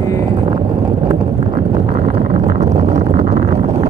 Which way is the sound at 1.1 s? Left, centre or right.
Right.